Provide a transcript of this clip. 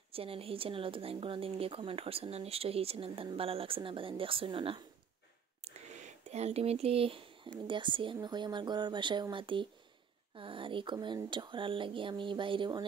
Channel, হি চ্যানেলো তো তাইন কোনোদিন গিয়া কমেন্ট করছইন না, নিশ্চয় হি চ্যানেল তান ভালা লাগছে না বা তাইন দেখছইনও না। তে আলটিমেটলি আমি দেখছি, আমি কই আমার ঘরর ভাষায়ও মাতি, আর ই কমেন্ট করার লাগি আমি বাইরে অনেক।